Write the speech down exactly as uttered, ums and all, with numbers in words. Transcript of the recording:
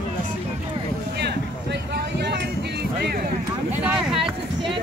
Yeah, but you had to be there. And I had to stand.